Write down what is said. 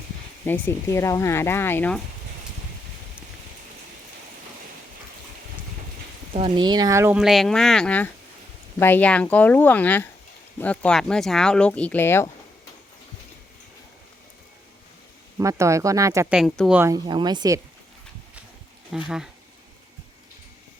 ในสิ่งที่เราหาได้เนาะ ตอนนี้นะคะ ลมแรงมากนะ ใบยางก็ร่วงนะ เมื่อกวาดเมื่อเช้าลกอีกแล้ว มาต่อยก็น่าจะแต่งตัวยังไม่เสร็จ นะคะ